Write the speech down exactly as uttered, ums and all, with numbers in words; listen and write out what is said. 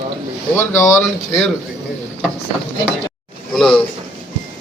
ఎవరు కావాలని చేయరు. మన.